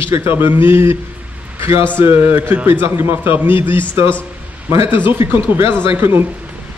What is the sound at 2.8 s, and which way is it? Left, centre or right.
A man's voice, right.